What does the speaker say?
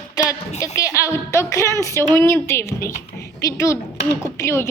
Та такий автокран сьогодні дивний. Піду куплю.